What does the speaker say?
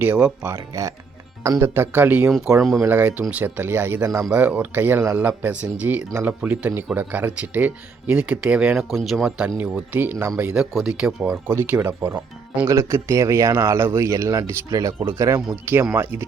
வீடியோவை பாருங்கள். அந்த தக்காளியும் குழம்பு மிளகாய்த்தூள் சேர்த்த இல்லையா, இதை நம்ம ஒரு கையால் நல்லா பிசைஞ்சு நல்லா புளி தண்ணி கூட கரைச்சிட்டு இதுக்கு தேவையான கொஞ்சமாக தண்ணி ஊற்றி நம்ம இதை கொதிக்க விட போகிறோம். உங்களுக்கு தேவையான அளவு எல்லாம் டிஸ்பிளேல கொடுக்குறேன். முக்கியமாக இது.